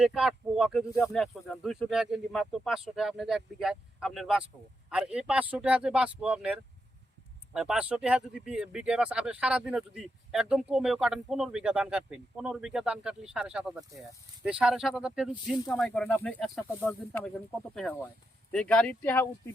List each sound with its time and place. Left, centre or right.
0.0 s speech: centre
18.5 s speech: centre